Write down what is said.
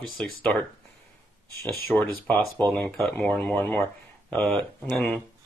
Obviously start as short as possible and then cut more and more and more. And then